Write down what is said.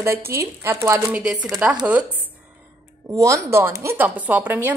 Daqui é a toalha umedecida da Hux One Done. Então, pessoal, pra mim é